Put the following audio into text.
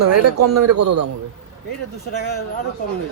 এটা কম দামি, এটা কত দাম হবে? এইটা 200 টাকা, আরো কম হয়ে।